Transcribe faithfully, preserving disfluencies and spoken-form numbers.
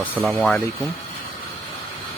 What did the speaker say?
আসসালামু আলাইকুম।